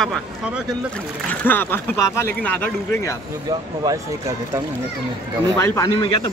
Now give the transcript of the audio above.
पापा पापा अकेले हाँ, पापा लेकिन आधा डूबेंगे आप। रुक जाओ, मोबाइल सही कर देता हूँ, नहीं तो मैं मोबाइल पानी में गया तो।